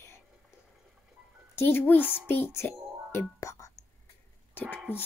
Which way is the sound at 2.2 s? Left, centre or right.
Left.